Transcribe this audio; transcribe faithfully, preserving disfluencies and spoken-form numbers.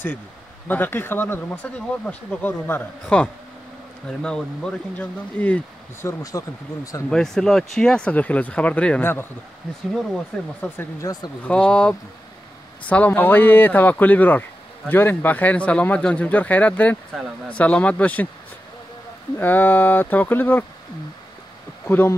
بود. من دقیق خبر ندارم. مقصد این غار مشهور به غار عمره. خب. ولی من اولین باره که اینجا آمدم. ای بسیار مشتاقم که برم سر. به اصطلاح چی هست داخل از خبر داری یا نه؟ نه به خدا. مسیونر واسه مقصد صاحب اینجا هست. خب سلام آقای توکلی برار، جورین بخیر، سلامت، جان جور، خیرت دارین؟ سلامت. سلامت باشین. توکلی برار، کدام؟